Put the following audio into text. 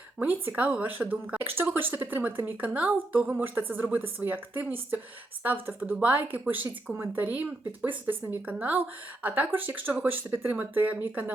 Мені цікава ваша думка. Якщо ви хочете підтримати мій канал, то ви можете це зробити своєю активністю. Ставте вподобайки, пишіть коментарі, підписуйтесь на мій канал. А також, якщо ви хочете підтримати мій канал